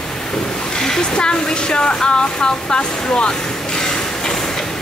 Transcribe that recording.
This time we show out how fast run.